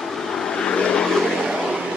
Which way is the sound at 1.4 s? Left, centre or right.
Centre.